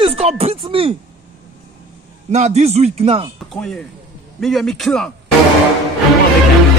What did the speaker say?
This God beat me. Now this week now, come here. Me you me kill am. You wan make I do.